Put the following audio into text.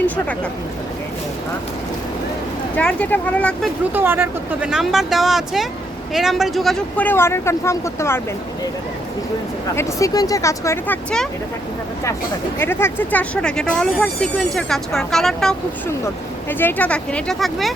300 টাকা। 300 টাকা। এটা ওড়না। যার যেটা ভালো লাগবে দ্রুত অর্ডার করতে হবে। নাম্বার দেওয়া আছে, এই নাম্বারে যোগাযোগ করে অর্ডার কনফার্ম করতে পারবেন। এটা সিকোয়েন্সের কাজ। এটা সিকোয়েন্সের কাজ করে। এটা থাকছে এটা থাকছে আপনার 400 টাকা। এটা থাকছে 400 টাকা। এটা অল ওভার সিকোয়েন্সের কাজ করা, কালারটাও খুব সুন্দর। এই যে এটা দেখেন, এটা থাকবে।